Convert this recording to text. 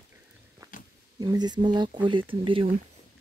И мы здесь молоко летом берем.